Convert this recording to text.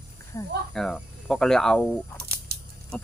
ค่ะ เออพ่อก็เลยเอา